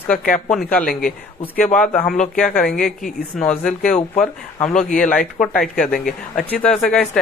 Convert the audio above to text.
इसका कैप को निकाल लेंगे। उसके बाद हम लोग क्या करेंगे कि इस नोजल के ऊपर हम लोग ये लाइट को टाइट कर देंगे अच्छी तरह से गाइस।